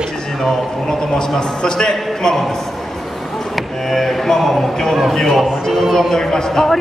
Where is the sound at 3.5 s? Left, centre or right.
Centre.